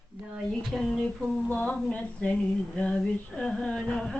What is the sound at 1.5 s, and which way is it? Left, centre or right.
Speech, left.